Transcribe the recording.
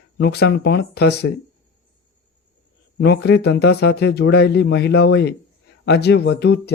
નુકસાન પણ થશે. નોકરી ધંધા સાથે જોડાયેલી મહિલાઓએ આજે વધુ